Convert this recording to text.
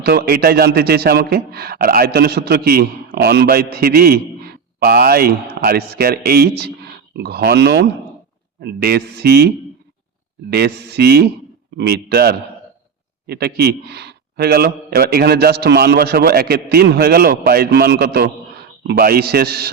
তো এটাই জানতে চেয়েছে আমাকে। আর আয়তনের সূত্র কি? 1/3 পাই আর স্কোয়ার এইচ ঘন ডেসিমিটার। এটা কি হয়ে গেল? এবার এখানে জাস্ট মান বসাবো, 1-এর 3 হয়ে গেল। পাইয়ের মান কত? 22-এর।